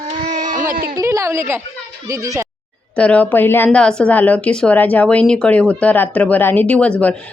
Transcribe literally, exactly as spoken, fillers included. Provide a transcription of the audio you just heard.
मग टिकली लावली काय दीदी? तर पहिल्यांदा असं झालं की स्वराज ह्या वहिनीकडे होतं रात्रभर आणि दिवसभर.